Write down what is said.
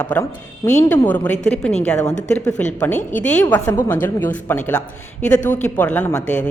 அப்புறம் மீண்டும் ஒரு முறை திருப்பி நீங்கள் அதை வந்து திருப்பி ஃபில் பண்ணி இதே வசம்பு மஞ்சளும் யூஸ் பண்ணிக்கலாம். இதை தூக்கி போடலாம் நம்ம தேவை.